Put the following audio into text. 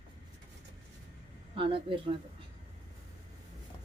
ആണ് വരുന്നത്.